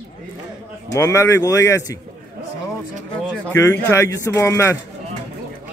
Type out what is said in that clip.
Muammer Bey kolay gelsin. Sağ ol Serkan'cığım. Köyün çaycısı Muammer.